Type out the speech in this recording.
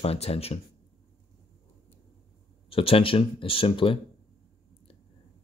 Find tension. So tension is simply